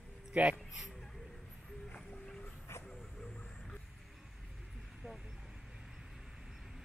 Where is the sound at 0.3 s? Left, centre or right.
Right.